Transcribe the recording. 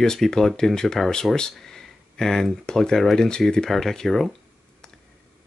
USB plugged into a power source and plug that right into the PowerTac Hero.